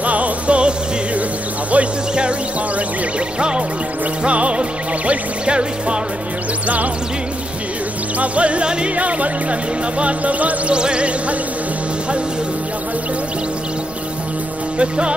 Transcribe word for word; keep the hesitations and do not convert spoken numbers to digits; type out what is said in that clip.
Clouds of fear, our voices carry far and near. We're proud, we're proud, our voices carry far and near, resounding clear. Avalani, avalani, navata. Hallelujah, hallelujah, hallelujah.